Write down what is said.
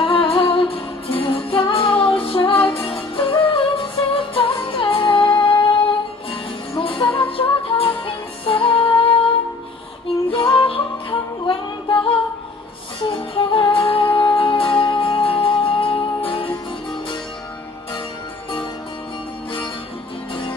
調教着不知品味，無法阻他變心，仍有空間永不泄氣。